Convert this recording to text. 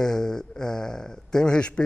Tenho respeito.